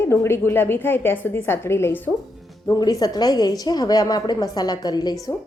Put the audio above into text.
ડુંગળી ગુલાબી થાય ત્યાં સુધી સાતળી લઈશું. ડુંગળી સતળાઈ ગઈ છે. હવે આમાં આપણે મસાલા કરી લઈશું.